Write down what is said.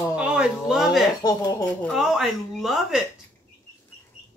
Oh, I love it. Oh, I love it.